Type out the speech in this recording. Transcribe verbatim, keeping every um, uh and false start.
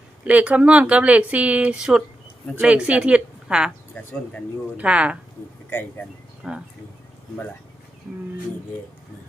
เลขคำนวณกับเลขสี่ชุด มัน เลขสี่ทิศค่ะ ก็ส้นกันอยู่ ค่ะ นี่ใกล้ๆกัน ค่ะ นี่เห็นบ่ล่ะ อืม นี่เด้นี่